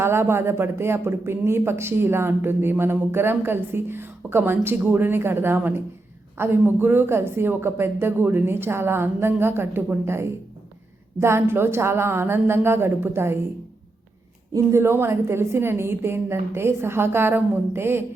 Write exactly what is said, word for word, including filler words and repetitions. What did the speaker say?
చాలా బాధపడితే అప్పుడు పిన్ని పక్షి ఇలా అంటుంది, మన ముగ్గురం కలిసి ఒక మంచి గూడుని కడదామని. అవి ముగ్గురు కలిసి ఒక పెద్ద గూడుని చాలా అందంగా కట్టుకుంటాయి. దాంట్లో చాలా ఆనందంగా గడుపుతాయి. ఇందులో మనకు తెలిసిన నీతి ఏంటంటే, సహకారం ఉంటే.